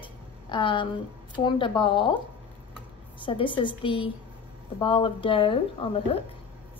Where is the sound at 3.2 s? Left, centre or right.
Centre.